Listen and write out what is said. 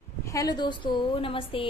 Hello दोस्तों, नमस्ते।